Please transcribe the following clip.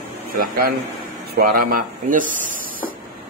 Silahkan suara maknyes.